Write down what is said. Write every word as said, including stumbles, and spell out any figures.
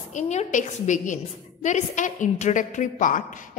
In your text begins, there is an introductory part.